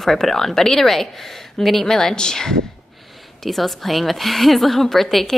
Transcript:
Before I put it on. But either way, I'm gonna eat my lunch. Diesel's playing with his little birthday cake.